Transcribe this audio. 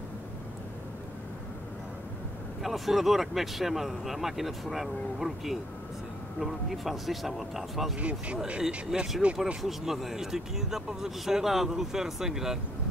Aquela furadora, como é que se chama? A máquina de furar o berbequim. Sim. No berbequim fazes isto à vontade, fazes num furo, metes num parafuso de madeira. Isto aqui dá para fazer com o ferro a sangrar.